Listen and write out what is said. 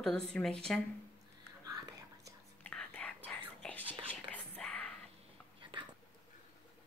Burada da sürmek için. Ağda yapacağız. Ağda yapacağız. Eşek şakası.